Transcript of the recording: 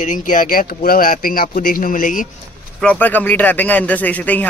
किया गया, पूरा रैपिंग आपको देखने को मिलेगी, proper complete wrapping है। अंदर से देख सकते हैं।